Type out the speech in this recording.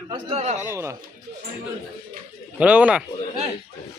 ভালো না, ভালো না।